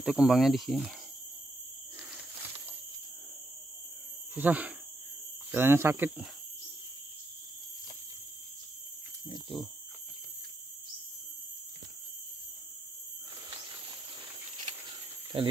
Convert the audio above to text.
Itu kembangnya di sini. Susah, jalannya sakit. Itu. Kita